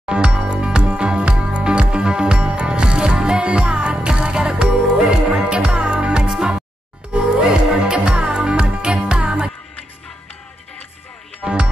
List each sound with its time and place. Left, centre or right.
0.1 s music: right
11.4 s music: right